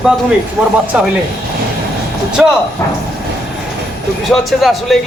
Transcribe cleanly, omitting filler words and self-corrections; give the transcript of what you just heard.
বা তুমি তোমার বাচ্চা হইলে, বুঝছো তো? বিষয় হচ্ছে যে আসলে।